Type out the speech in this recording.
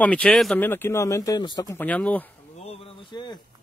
Michelle también aquí nuevamente nos está acompañando. Saludos, buenas noches.